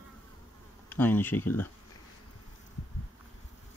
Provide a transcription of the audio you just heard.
Aynı şekilde.